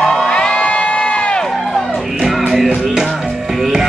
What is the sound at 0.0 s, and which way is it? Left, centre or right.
Crowd, centre.